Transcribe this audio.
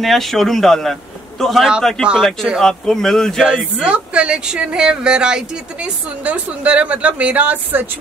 नया शोरूम डालना है तो हर तरह की कलेक्शन आपको मिल जाएगी। गजब कलेक्शन है, वैरायटी इतनी सुंदर सुंदर है, मतलब मेरा आज सच।